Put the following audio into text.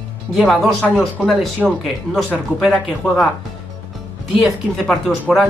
Lleva 2 años con una lesión que no se recupera, que juega 10-15 partidos por año.